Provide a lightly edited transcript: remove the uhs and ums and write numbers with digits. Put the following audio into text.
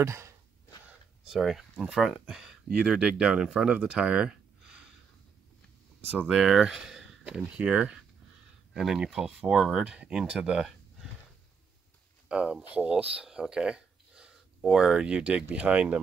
Sorry, in front, you either dig down in front of the tire, so there and here, and then you pull forward into the holes, okay, or you dig behind them.